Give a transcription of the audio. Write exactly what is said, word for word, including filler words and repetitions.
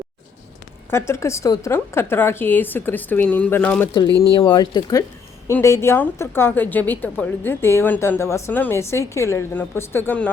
கர்த்தருக்கு ஸ்தோத்திரம். கர்த்தராகிய இயேசு கிறிஸ்துவின் இன்ப நாமத்தில் இனிய வாழ்த்துக்கள். இந்த தியானத்திற்காக ஜெபித்த பொழுது தேவன் தந்த வசனம் எசேக்கியேல் எழுதின புஸ்தகம்.